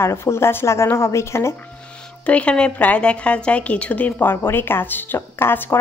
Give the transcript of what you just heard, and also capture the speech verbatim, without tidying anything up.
আরও ফুল গাছ লাগানো হবে এখানে। তো এখানে প্রায় দেখা যায় কিছুদিন পরপরই কাজ কাজ করা।